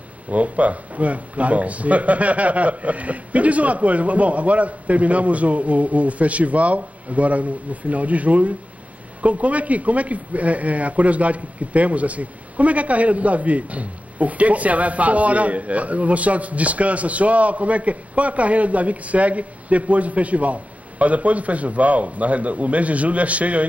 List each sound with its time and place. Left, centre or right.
0.3 s speech: right